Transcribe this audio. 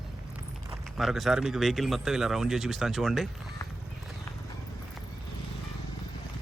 మరొకసారి మీకు వెహికల్ మొత్తం ఇలా రౌండ్ చేసి చూపిస్తాను చూడండి.